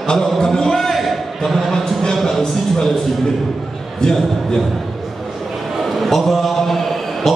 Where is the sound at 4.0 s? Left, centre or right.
Centre.